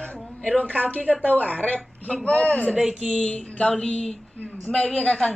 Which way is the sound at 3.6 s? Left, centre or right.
Centre.